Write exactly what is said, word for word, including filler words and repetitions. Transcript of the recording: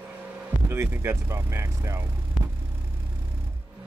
I really think that's about maxed out.